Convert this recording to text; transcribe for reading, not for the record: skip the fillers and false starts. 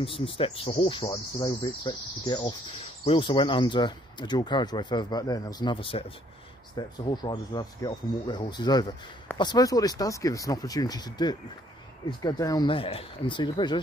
Some steps for horse riders, so they would be expected to get off. We also went under a dual carriageway further back there, and there was another set of steps, so horse riders would have to get off and walk their horses over. I suppose what this does give us an opportunity to do is go down there and see the bridge.